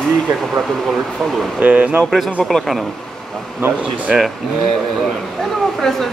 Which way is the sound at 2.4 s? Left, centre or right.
Centre.